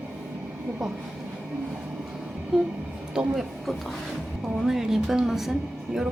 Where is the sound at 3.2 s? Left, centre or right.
Centre.